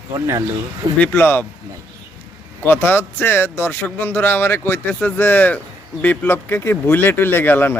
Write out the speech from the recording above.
বিপ্লব, কথা হচ্ছে দর্শক বন্ধুরা আমারে কইতেছে যে বিপ্লবকে কি ভুলে টুলে গেল না।